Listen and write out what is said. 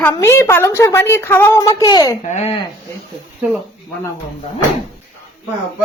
ঠাম্মি, পালং শাক বানিয়ে খাওয়াও আমাকে। হ্যাঁ, এই তো, চলো বানাবো আমরা। হ্যাঁ। বাবা।